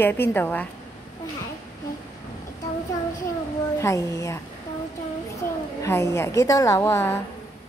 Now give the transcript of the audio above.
喺邊度啊？係東涌星匯。係啊。東涌星匯。係啊，幾多樓啊？